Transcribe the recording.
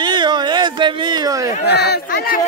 Mío, ese es mío.